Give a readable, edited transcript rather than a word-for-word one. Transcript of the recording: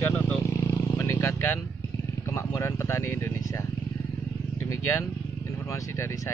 Untuk meningkatkan kemakmuran petani Indonesia. Demikian informasi dari saya.